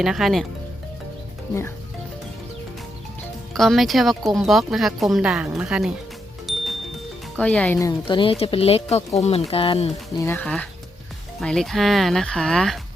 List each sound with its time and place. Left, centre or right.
0.0 s speech: centre
3.5 s speech: centre
6.5 s music: centre
7.3 s speech: centre
10.2 s speech: centre